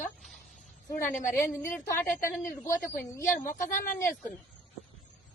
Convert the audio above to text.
చూడండి మరి ఏంది, నీరు తోట అయితే నీరు పోతే పోయింది. ఇవాళ మొక్కజొన్న చేసుకున్నా.